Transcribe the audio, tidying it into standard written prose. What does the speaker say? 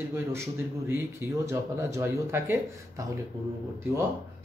দীর্ঘ, রস্য দীর্ঘ, রি, ক্ষীয়, জফলা, জয়ও থাকে, তাহলে পূর্ববর্তী অ।